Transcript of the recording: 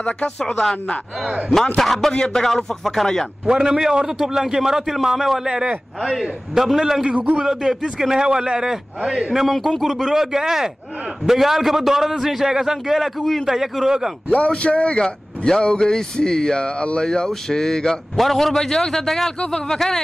Ka socdaanna maanta xabad iyo dagaal u fakfakanayaan. Warnamiya horta tublankii maro tilmaamay waa la ere, dabna lanki kugubido deebtiska nahe waa la ere. Nimankun kurbirooga ee dagaalkaba dooradasin sheegasan geela ka wiinta yakaroogan. Yaa u sheega, yaa ogeysiiya, Alla yaa u sheega. War qurba joogta dagaalka u fakfakanaysa.